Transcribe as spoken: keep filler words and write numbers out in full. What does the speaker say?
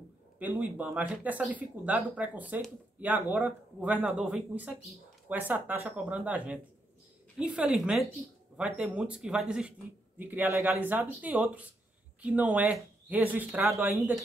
Pelo IBAMA. A gente tem essa dificuldade do preconceito e agora o governador vem com isso aqui, com essa taxa cobrando da gente. Infelizmente, vai ter muitos que vai desistir de criar legalizado e tem outros que não é registrado ainda.